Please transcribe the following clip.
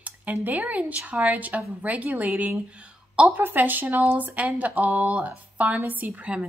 And they're in charge of regulating all professionals and all pharmacy premises.